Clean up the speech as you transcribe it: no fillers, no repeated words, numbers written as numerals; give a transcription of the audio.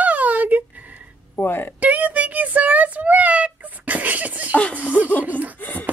What? Do you think Thesaurus Rex?